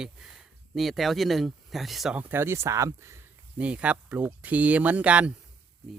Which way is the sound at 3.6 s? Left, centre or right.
Centre.